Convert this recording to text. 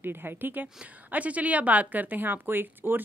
है, ठीक है। अच्छा चलिए अब बात करते हैं, आपको एक और।